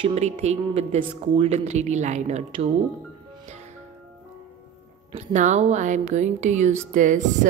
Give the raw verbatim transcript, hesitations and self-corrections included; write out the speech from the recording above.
Shimmery thing with this golden three D liner too. Now I am going to use this.